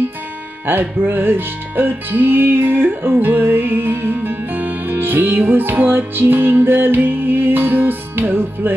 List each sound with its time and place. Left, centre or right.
0.7 s music: right